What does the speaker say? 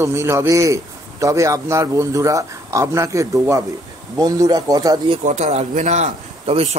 মিল হবে, তবে আপনার বন্ধুরা আপনাকে ডোবাবে। বন্ধুরা কথা দিয়ে কথা রাখবে না, তবে।